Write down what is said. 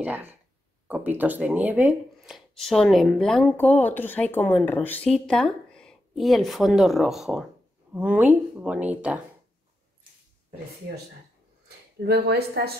Mirad, copitos de nieve, son en blanco, otros hay como en rosita y el fondo rojo. Muy bonita, preciosa. Luego estas